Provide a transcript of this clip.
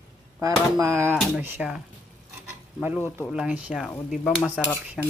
Para maano siya, maluto lang siya. O di ba masarap siya?